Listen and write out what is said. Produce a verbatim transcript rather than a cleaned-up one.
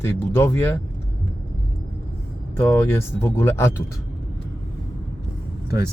Tej budowie to jest w ogóle atut. To jest.